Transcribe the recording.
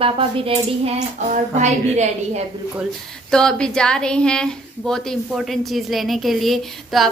पापा भी रेडी हैं और भाई भी रेडी है बिल्कुल। तो अभी जा रहे हैं बहुत ही इम्पोर्टेंट चीज़ लेने के लिए। तो आप।